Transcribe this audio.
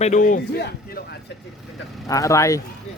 ไปดู อะไร